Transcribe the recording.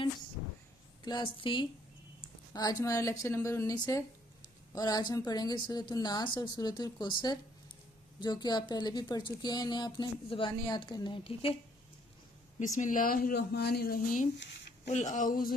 Class 3। आज हमारा lecture number 19 है और आज हम पढ़ेंगे सूरतुन नास और सूरतुल कौसर, जो कि आप पहले भी पढ़ चुके हैं, इन्हें आपने ज़बानी याद करना है, ठीक है। बिस्मिल्लाहिर्रहमानिर्रहीम। कुल अऊज़ु।